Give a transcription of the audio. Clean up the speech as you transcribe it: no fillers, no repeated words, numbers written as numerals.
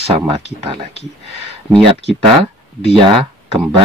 Bersama kita lagi. Niat kita, dia kembali.